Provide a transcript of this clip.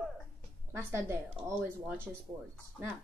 Master Day always watches sports. Now.